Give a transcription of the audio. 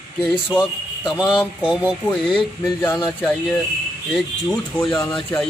कि इस वक्त तमाम कौमों को एक मिल जाना चाहिए, एकजुट हो जाना चाहिए।